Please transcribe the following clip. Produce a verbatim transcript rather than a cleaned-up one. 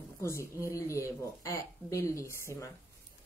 così in rilievo, è bellissima.